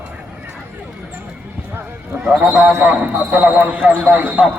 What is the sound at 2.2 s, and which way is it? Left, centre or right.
Speech, centre.